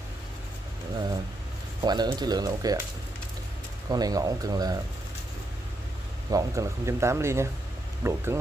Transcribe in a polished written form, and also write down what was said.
Không ảnh hưởng chất lượng là ok ạ. Con này ngọn cần là 0.8 ly nha, độ cứng.